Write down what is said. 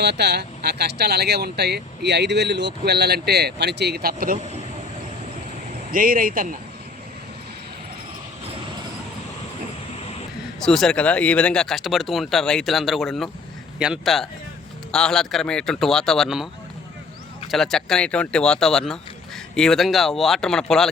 తర్వాత ఆ కష్టాలు అలాగే ఉంటాయి. ఈ 5,000 లోపుకు వెళ్ళాలంటే పని చేయక తప్పదు. జై రైతన్న. చూశారు కదా, ఈ విధంగా కష్టపడుతూ ఉంటారు రైతులందరూ కూడాను. ఎంత ఆహ్లాదకరమైనటువంటి వాతావరణము, చాలా చక్కనైనటువంటి వాతావరణం. ఈ విధంగా వాటర్ మన పొలాల.